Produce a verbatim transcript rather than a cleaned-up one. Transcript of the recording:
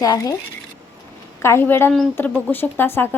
आहे. काही वेळानंतर बघू शकता साखर.